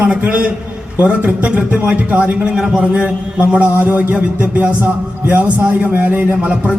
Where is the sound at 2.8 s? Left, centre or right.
Right.